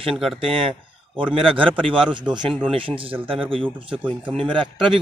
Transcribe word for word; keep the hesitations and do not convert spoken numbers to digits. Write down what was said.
करते हैं और मेरा घर परिवार उस डोनेशन डोनेशन से चलता है। मेरे को यूट्यूब से कोई इनकम नहीं, मेरा एक्टर भी।